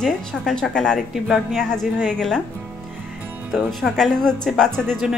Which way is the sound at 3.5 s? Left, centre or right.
Centre.